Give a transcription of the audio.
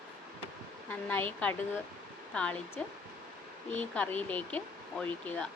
നന്നായി കടുക് താളിച്ച് ഈ കറിയിലേക്ക് ഒഴിക്കുക.